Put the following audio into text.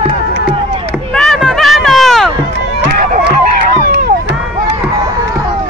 ¡Vamos, vamos!